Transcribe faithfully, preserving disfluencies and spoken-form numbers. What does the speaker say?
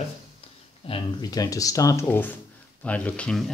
And we're going to start off by looking